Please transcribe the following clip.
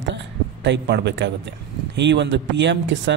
ಅಂತ ಟೈಪ್ ಮಾಡಬೇಕಾಗುತ್ತೆ. ಈ ಒಂದು PM Kisan.